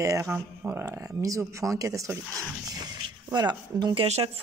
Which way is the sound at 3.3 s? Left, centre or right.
Right.